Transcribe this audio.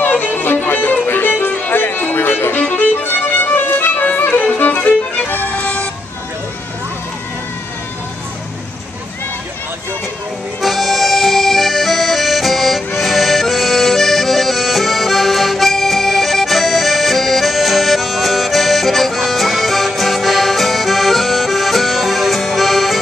Like 5 minutes later. Okay. I'll be right back.